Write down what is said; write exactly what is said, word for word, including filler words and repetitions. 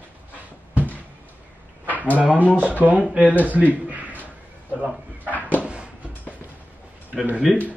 Ahora vamos con el slip. Perdón. El slip.